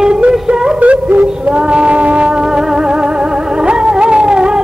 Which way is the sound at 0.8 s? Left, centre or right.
Right.